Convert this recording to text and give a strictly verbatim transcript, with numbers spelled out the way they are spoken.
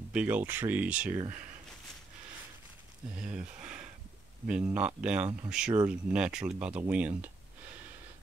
Big old trees here that have been knocked down, I'm sure naturally by the wind.